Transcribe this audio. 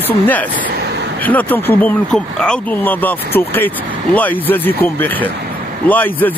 الناس. حنا تنطلبوا منكم عاودوا النظر في التوقيت، الله يجازيكم بخير، الله يجازيكم.